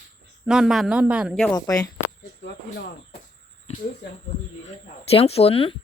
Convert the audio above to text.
นอนบ้านนอนบ้านอย่าออกไป เป็นตัวพี่น้อง ซื้อเสียงฝนดีด้วยค่ะ เสียงฝน